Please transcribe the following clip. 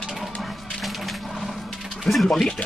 Nu sitter du bara och leker.